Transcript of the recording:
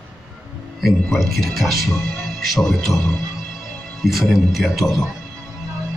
En cualquier caso, sobre todo y frente a todo.